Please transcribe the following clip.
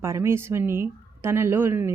పరమేశ్వరుని తనలో.